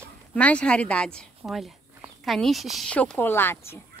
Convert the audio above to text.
Mais raridade, olha, caniche chocolate.